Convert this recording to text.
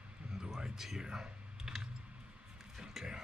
And the white here. Okay.